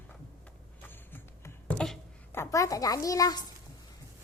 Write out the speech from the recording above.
Eh, tak apa, tak jadilah.